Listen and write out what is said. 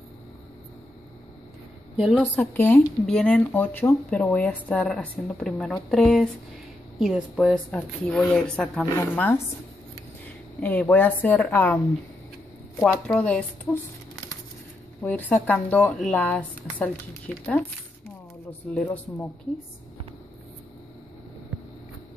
Ya los saqué, vienen 8, pero voy a estar haciendo primero 3 y después aquí voy a ir sacando más. Voy a hacer 4 de estos. Voy a ir sacando las salchichitas o los little smokies.